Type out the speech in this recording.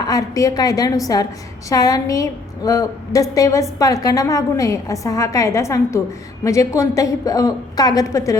RTA कायद्यानुसार शाळांनी दस्तऐवज पालकांना मागू नये असा हा कायदा सांगतो. म्हणजे कोणतंही कागदपत्र.